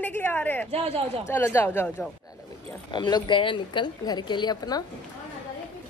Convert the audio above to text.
के लिए आ रहे हैं। जाओ जाओ जाओ, चलो जाओ जाओ जाओ। चलो भैया हम लोग गए निकल घर के लिए अपना।